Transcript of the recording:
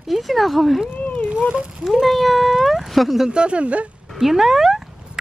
이진아가 왜? 유나야. 눈 떠는데? 유나?